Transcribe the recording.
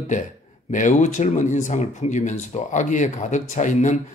때 매우 젊은 인상을 풍기면서도 악의에 가득 차 있는